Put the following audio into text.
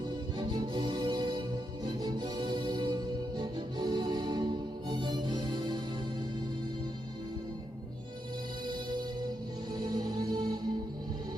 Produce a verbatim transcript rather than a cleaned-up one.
(no speech)